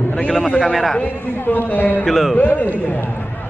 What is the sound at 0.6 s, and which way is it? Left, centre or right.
Speech, centre.